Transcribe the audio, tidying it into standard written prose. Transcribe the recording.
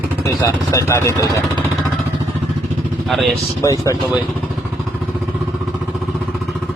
Ito isa, start natin ito isa. RS, boy, start mo, boy.